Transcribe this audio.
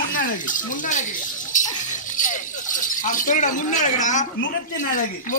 முன்னழகு. முன்னழகு. சொல்லுடா, முன்னழகுடா. முகத்தின் அழகு.